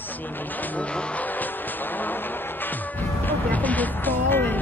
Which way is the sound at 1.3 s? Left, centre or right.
Left.